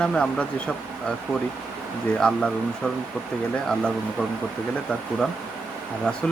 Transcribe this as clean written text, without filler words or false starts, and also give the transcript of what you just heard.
নামে আমরা যেসব করি, যে আল্লাহর অনুসরণ করতে গেলে, আল্লাহর অনুকরণ করতে গেলে তার কোরআন আর রাসূলের।